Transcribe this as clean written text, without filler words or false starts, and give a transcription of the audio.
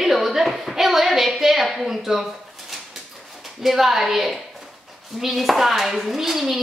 Reload, e voi avete appunto le varie mini size, mini mini.